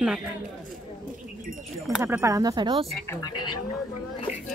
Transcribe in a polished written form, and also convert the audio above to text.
Snack. Me está preparando Feroz.